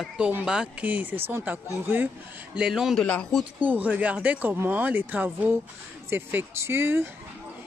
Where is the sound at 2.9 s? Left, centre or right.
Centre.